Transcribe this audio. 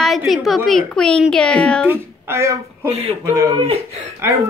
Puppy Queen Girl. I have honey up my nose. I have